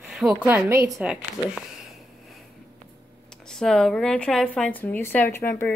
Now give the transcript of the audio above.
Well, clanmates, actually. So, we're gonna try to find some new Savage members.